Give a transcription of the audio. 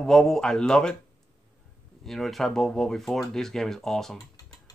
Bobble, I love it. You never tried Bubble Bobble before? This game is awesome.